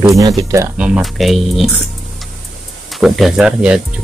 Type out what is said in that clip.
Videonya tidak memakai box dasar ya.